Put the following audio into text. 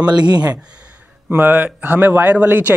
ही हैं, हमें वायर वाले ही चाहिए।